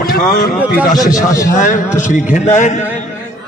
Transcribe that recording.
پٹھان، پیر راشد شاہ صاحب تشریف گھن آئن۔